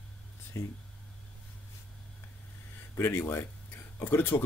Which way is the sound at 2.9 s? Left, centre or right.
Left.